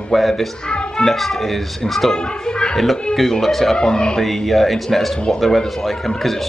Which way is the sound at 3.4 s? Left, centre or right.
Centre.